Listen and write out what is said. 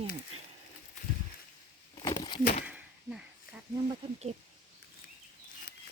เนี่ย นะกะยังบ่ทันเก็บ